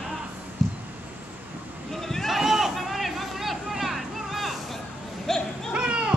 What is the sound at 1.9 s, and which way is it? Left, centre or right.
Boat, centre.